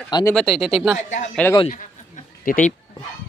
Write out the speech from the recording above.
Ano ba ito? Ititape na. Kaya gol. Titape.